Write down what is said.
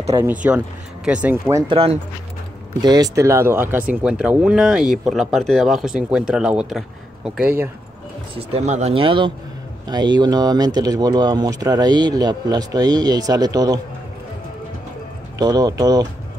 Transmisión que se encuentran de este lado. Acá se encuentra una y por la parte de abajo se encuentra la otra. Ok, ya. Sistema dañado. Ahí nuevamente les vuelvo a mostrar ahí, le aplasto ahí y ahí sale todo. Todo, todo.